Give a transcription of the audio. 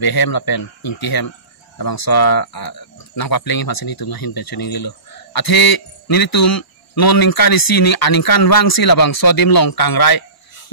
Behem lapen Ingti hem labangso nangpapleng aphansi nelitum ahin pen choningrilo. Athe nelitum non ningkan isi ning aningkanvang si labangso adim along kangrai.